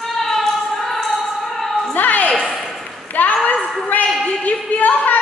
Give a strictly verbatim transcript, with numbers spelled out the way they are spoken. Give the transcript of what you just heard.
Nice. That was great. Did you feel how